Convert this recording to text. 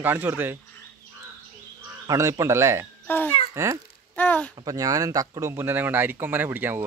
കാണിച്ചു കൊടുത്തേ. അവിടെ നിപ്പുണ്ടല്ലേ? അപ്പൊ ഞാനും തക്കടും പുന്നനെ കൊണ്ട് അരിക്കൊമ്പനെ പിടിക്കാൻ പോവാ.